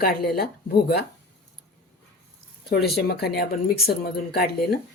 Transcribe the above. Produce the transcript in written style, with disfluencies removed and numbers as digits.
काढलेला भुगा, थोडेसे मखाने आपण मिक्सरमधून काढले ना.